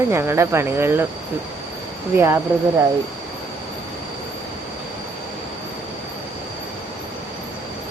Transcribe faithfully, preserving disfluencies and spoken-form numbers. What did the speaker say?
ഞങ്ങളുടെ പണികളിൽ വ്യാപൃതരായി.